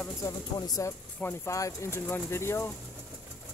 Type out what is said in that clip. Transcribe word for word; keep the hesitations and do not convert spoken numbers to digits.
seven twenty-seven twenty-five engine run video.